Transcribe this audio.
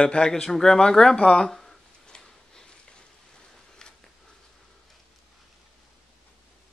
A package from Grandma and Grandpa.